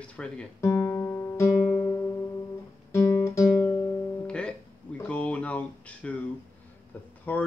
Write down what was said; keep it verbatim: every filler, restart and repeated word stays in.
Fifth fret again. Okay, we go now to the third.